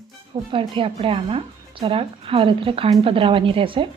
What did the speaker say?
ઉપરથી આપણે આમાં જરાક આ રીતે ખાંડ પધરાવવાની રહેશે.